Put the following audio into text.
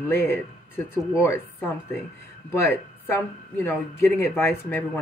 Led towards something, but some, you know, getting advice from everyone.